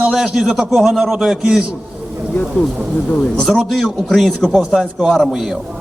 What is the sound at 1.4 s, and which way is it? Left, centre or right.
Speech, centre.